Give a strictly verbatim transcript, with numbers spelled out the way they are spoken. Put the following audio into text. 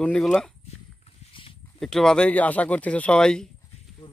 ঘূর্ণিগুলো একটু বাদেই আশা করতেছে সবাই।